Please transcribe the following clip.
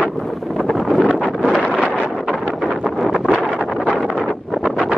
(no speech)